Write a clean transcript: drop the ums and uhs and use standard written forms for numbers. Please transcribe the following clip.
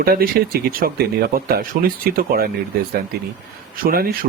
গোটা দেশের চিকিৎসকদের নিরাপত্তা সুনিশ্চিত করার নির্দেশ দেন তিনি। শুনানি শুরু।